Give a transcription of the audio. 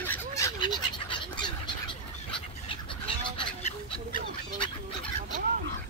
(no speech)